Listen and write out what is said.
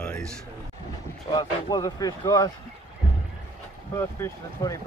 Guys. Right, so it was a fish, guys. First fish of the 20.